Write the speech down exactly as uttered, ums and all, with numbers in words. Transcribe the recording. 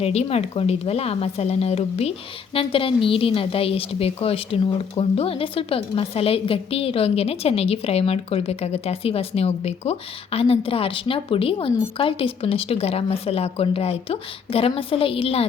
Ready ಮಾಡ್ಕೊಂಡಿದ್ವಲ್ಲ, ಆ ಮಸಾಲಾನ ರುಬ್ಬಿ ನಂತರ ನೀರಿನದ ಎಷ್ಟು ಬೇಕೋ ಅಷ್ಟು ನೋಡಿಕೊಂಡು, ಅಂದರೆ ಸ್ವಲ್ಪ ಮಸಾಲೆ ಗಟ್ಟಿ ಇರೋಂಗೆ ಚೆನ್ನಾಗಿ ಫ್ರೈ ಮಾಡ್ಕೊಳ್ಬೇಕಾಗುತ್ತೆ, ಹಸಿ ವಾಸನೆ ಹೋಗಬೇಕು. ಆನಂತರ ಅರಿಶಿನ ಪುಡಿ ಒಂದು ಮುಕ್ಕಾಲು ಟೀ ಸ್ಪೂನಷ್ಟು ಗರಂ ಮಸಾಲ ಹಾಕ್ಕೊಂಡ್ರೆ ಆಯಿತು. ಗರಂ ಮಸಾಲೆ ಇಲ್ಲ.